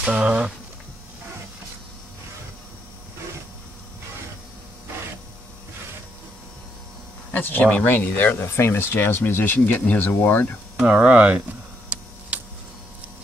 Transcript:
Uh-huh. That's Jimmy Raney there, the famous jazz musician, getting his award. All right.